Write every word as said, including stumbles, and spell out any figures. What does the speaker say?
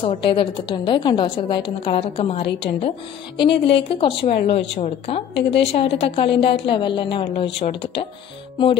Saute ചെയ്തെടുത്തിട്ടുണ്ട്. കണ്ടോ, ചെറുതായിട്ടൊന്ന് കളറൊക്കെ മാറിയിട്ടുണ്ട്. ഇനി ഇതിലേക്ക് കുറച്ച് വെള്ളം ഒഴിച്ചു കൊടുക്കാം. ഏകദേശം ആ ഒരു തക്കാളീന്റെ ആ ഒരു ലെവലിൽ തന്നെ വെള്ളം ഒഴിച്ചു കൊടുത്തിട്ട് മൂടി.